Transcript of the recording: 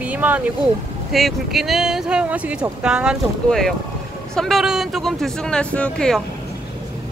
미만이고 대의 굵기는 사용하시기 적당한 정도예요. 선별은 조금 들쑥날쑥해요.